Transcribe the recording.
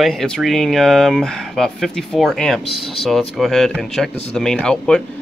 It's reading about 54 amps. So let's go ahead and check. This is the main output.